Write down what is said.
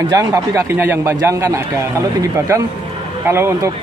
Panjang tapi kakinya yang panjang kan ada. Kalau tinggi badan, kalau untuk